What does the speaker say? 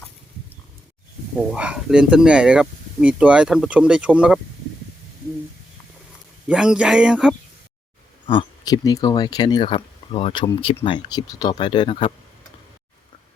โอ้เล่นจนเหนื่อยเลยครับ มีตัวให้ท่านผู้ชมได้ชมนะครับ ยังใหญ่นะครับ อ๋อคลิปนี้ก็ไว้แค่นี้แหละครับ รอชมคลิปใหม่คลิปต่อๆไปด้วยนะครับ